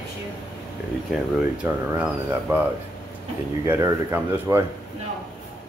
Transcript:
Yeah, you can't really turn around in that box. Can you get her to come this way? No.